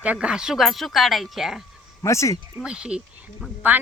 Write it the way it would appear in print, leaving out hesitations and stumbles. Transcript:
त्या घासू घासू काढायच्या. म्हशी. म्हशी. मग पाणी.